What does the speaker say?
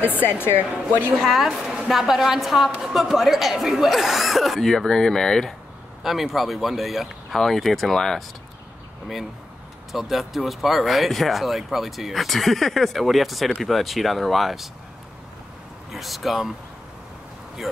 The center. What do you have? Not butter on top, but butter everywhere. You ever going to get married? I mean, probably one day, yeah. How long do you think it's going to last? I mean, till death do us part, right? Yeah. So, like, probably 2 years. 2 years? What do you have to say to people that cheat on their wives? You're scum. You're a